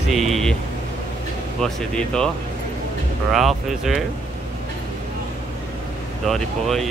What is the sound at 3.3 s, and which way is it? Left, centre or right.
Speech, centre.